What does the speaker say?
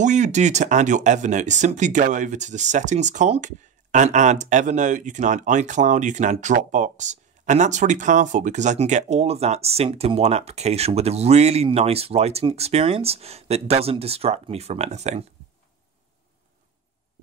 All you do to add your Evernote is simply go over to the settings cog and add Evernote. You can add iCloud, you can add Dropbox. And that's really powerful because I can get all of that synced in one application with a really nice writing experience that doesn't distract me from anything.